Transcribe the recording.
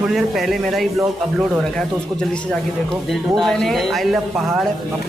थोड़ी देर पहले मेरा ही ब्लॉग अपलोड हो रखा है, तो उसको जल्दी से जाके देखो। वो मैंने I love पहाड़।